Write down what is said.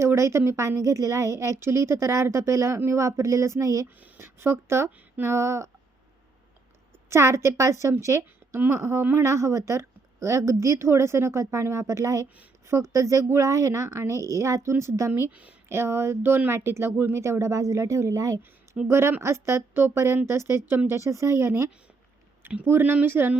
तेवढं इथं मी पाणी घेतलेलं आहे. ॲक्च्युली इथं तर अर्धा पेला मी वापरलेलंच नाही आहे, फक्त 4 ते 5 चमचे म्हणा हवं तर अगदी थोडंसं नकळत पाणी वापरलं आहे. फक्त जे गुळ आहे ना, आणि यातूनसुद्धा मी 2 वाटीतला गूळ मी तेवढा बाजूला ठेवलेला आहे. गरम असतात तोपर्यंतच ते चमच्याच्या साहाय्याने पूर्ण मिश्रण.